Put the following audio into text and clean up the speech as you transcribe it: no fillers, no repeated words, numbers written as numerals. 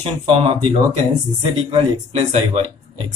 Form of the locus z equal x plus iy. X.